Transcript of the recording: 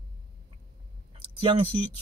江西。